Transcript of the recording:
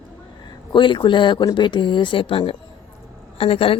கோயிலுக்குள்ளே கொண்டு போயிட்டு சேர்ப்பாங்க. அந்த கரக.